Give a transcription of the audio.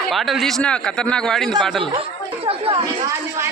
పాటలు తీసిన ఖతర్నాక్ వాడింది పాటలు.